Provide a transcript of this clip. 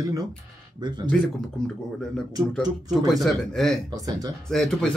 No? Mbili 2.7, eh. Percent, eh? 2.